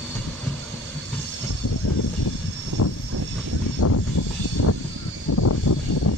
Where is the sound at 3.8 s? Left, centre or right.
Left.